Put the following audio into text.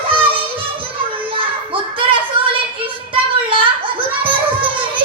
മുത്തുറസൂലിൻ ഇഷ്ടമുള്ള.